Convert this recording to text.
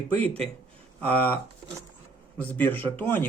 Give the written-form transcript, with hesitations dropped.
Пити, а збір жетонів.